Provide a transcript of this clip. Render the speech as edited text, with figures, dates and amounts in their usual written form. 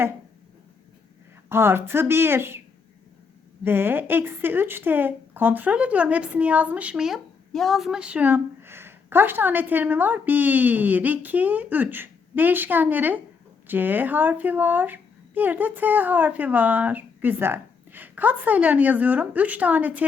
Artı 1 ve eksi 3t. Kontrol ediyorum. Hepsini yazmış mıyım? Yazmışım. Kaç tane terimi var? 1, 2, 3. Değişkenleri C harfi var. Bir de T harfi var. Güzel. Katsayılarını yazıyorum. 3 tane T.